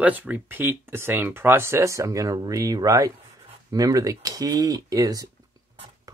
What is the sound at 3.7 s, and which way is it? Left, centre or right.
Speech, right.